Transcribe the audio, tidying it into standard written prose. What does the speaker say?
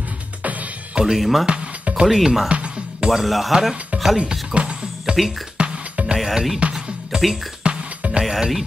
Colima, Colima, Guadalajara, Jalisco, Tepic, Nayarit, Tepic, Nayarit.